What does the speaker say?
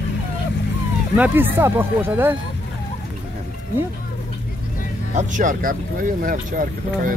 На песца похоже, да? Нет? Овчарка, обыкновенная овчарка. Ага.